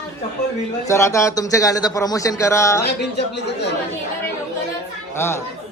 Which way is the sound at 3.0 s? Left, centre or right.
Left.